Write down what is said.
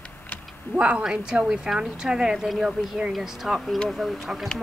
Well, until we found each other, and then you'll be hearing us talk. We won't really talk as much.